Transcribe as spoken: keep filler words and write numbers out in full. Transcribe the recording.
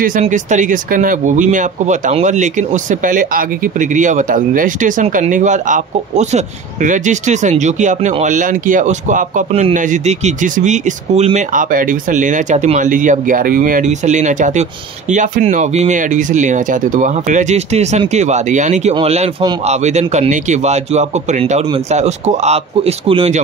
Registration किस तरीके से करना है वो भी मैं आपको बताऊंगा, लेकिन उससे पहले आगे की प्रक्रिया बता दूं। रजिस्ट्रेशन करने के बाद आपको उस रजिस्ट्रेशन जो कि आपने ऑनलाइन किया उसको आपको अपने नज़दीकी जिस भी स्कूल में आप एडमिशन लेना चाहते हो, मान लीजिए आप ग्यारहवीं में एडमिशन लेना चाहते हो या फिर नौवीं में एडमिशन लेना चाहते हो, तो वहाँ रजिस्ट्रेशन के बाद यानी कि ऑनलाइन फॉर्म आवेदन करने के बाद जो आपको प्रिंट आउट मिलता है उसको आपको स्कूल में जमा।